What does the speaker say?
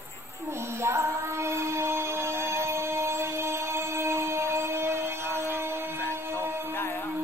ไม่ย้อย